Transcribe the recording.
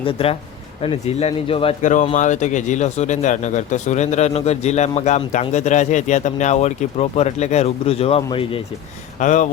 ધ્રાંગધ્રા. અને જિલ્લાની જો વાત કરવામાં આવે તો કે જિલ્લો સુરેન્દ્રનગર, તો સુરેન્દ્રનગર જિલ્લામાં ગામ ધાંગધ્રા છે, ત્યાં તમને આ ઓળખી પ્રોપર એટલે કે રૂબરૂ જોવા મળી જાય છે. હવે.